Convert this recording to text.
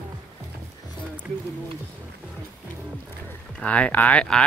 Feel the noise.